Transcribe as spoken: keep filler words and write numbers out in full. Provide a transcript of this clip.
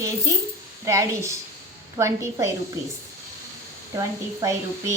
K G radish twenty five rupees, twenty five rupees.